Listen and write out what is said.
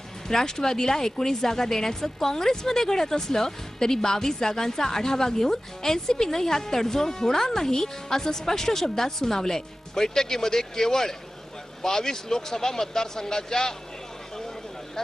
राष्ट्रवादीला 19 जागा देण्याचं काँग्रेसमध्ये घडत असलं तरी 22 जागांचा आढावा घेऊन एनसीपीनं ह्यात तडजोड होणार नाही असं स्पष्ट शब्दात सुनावलंय. बैठकीमध्ये केवळ 22 लोकसभा मतदारसंघाच्या.